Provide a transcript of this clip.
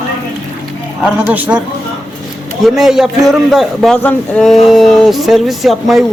Arkadaşlar, yemeği yapıyorum da bazen servis yapmayı.